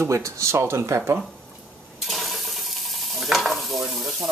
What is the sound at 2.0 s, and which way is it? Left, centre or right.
Frying, centre.